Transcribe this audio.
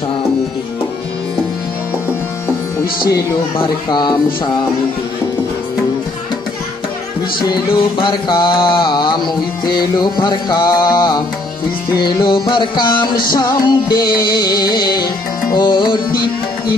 Someday. We shall overcome someday. We shall overcome, we shall overcome, we shall overcome someday. Oh, deep.